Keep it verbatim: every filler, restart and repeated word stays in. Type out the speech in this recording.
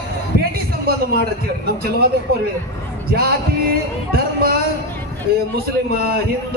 ಬೇಟಿ ಸಂಬಂಧ ಮಾಡ್ರಿ ಅಂತ ಹೇಳಿ ನಮ್ಮ ಚಲವಾದಪ್ಪ ಅವ್ರು ಹೇಳಿದ್ರು. ಜಾತಿ, ಧರ್ಮ, ಏ, ಮುಸ್ಲಿಮ, ಹಿಂದೂ.